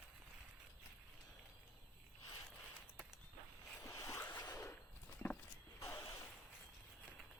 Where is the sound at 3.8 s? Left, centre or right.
Left.